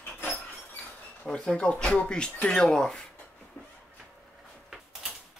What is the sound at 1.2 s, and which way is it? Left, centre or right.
Speech, centre.